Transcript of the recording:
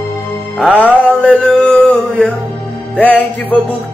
Hallelujah. Thank you for book.